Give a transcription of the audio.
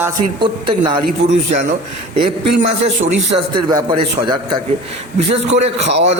রাশির প্রত্যেক নারী পুরুষ যেন এপ্রিল মাসে শরীর স্বাস্থ্যের ব্যাপারে সজাগ থাকে, বিশেষ করে খাওয়া।